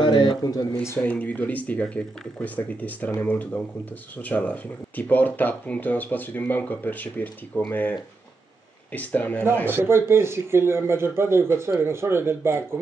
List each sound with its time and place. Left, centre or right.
0.0 s a sound: left
0.4 s speech: left
1.0 s speech: centre
8.9 s speech: left
9.7 s a man's voice: right